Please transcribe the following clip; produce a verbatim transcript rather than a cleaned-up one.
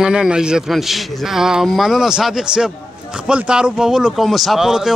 مننه، عزتمن شي. مننه صادق صاحب، خپل تعارف اولو کوم مسافرو ته.